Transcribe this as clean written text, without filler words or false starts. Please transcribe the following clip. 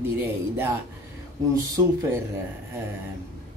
Direi da un super.